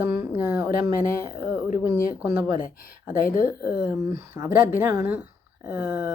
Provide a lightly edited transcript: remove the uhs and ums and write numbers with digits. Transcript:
ഒരമ്മേനെ ഒരു കുഞ്ഞ് കൊന്ന പോലെ, അതായത് അവരതിനാണ്.